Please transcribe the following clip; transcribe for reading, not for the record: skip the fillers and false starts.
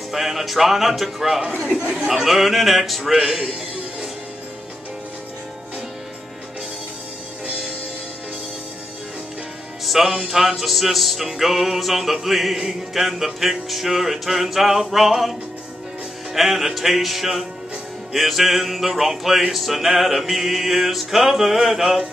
And I try not to cry. I'm learning X-ray. Sometimes the system goes on the blink and the picture it turns out wrong. Annotation is in the wrong place, anatomy is covered up.